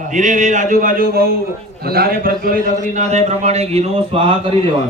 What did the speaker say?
ધીરે ધીરે આજુબાજુ બહુ વધારે પ્રજ્વલિત અગ્નિ ના થાય પ્રમાણે ઘીનો સ્વાહા કરી દેવાનો.